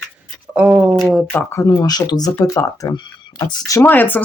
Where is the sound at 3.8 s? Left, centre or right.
Left.